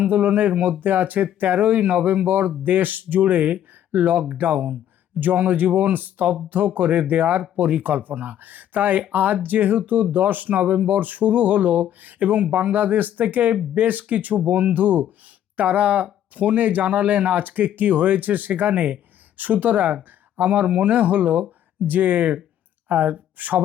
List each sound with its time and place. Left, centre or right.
0.0 s speech: right